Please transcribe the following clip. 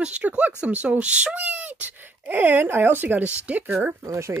Mr. Cluxton. So sweet! And I also got a sticker. I'm going to show you.